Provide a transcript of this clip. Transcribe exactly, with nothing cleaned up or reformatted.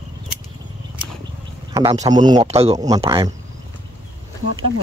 អាដើមសាមុនងាប់ទៅមិនផ្អែម ងាប់ទៅ។